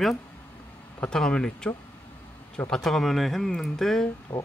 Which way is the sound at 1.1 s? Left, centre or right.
Centre.